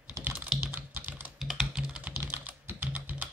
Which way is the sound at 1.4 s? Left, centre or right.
Centre.